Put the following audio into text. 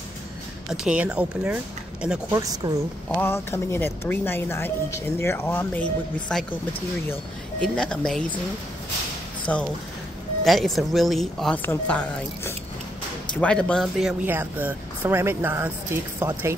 A can opener and a corkscrew, all coming in at $3.99 each, and they're all made with recycled material. Isn't that amazing? So that is a really awesome find. Right above there, we have the ceramic non-stick saute.